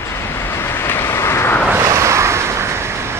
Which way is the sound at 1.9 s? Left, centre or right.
Right.